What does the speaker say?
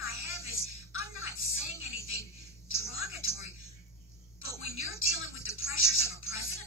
I have is, I'm not saying anything derogatory, but when you're dealing with the pressures of a president,